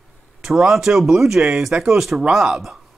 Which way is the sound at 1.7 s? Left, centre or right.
Centre.